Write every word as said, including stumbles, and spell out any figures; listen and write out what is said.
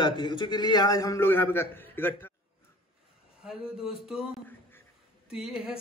जाती है। उसी के लिए आज हम लोग यहाँ पे इकट्ठा। हेलो दोस्तों, तो ये है।